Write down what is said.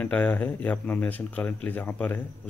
आया है, ये अपना मशीन करंटली जहाँ पर है।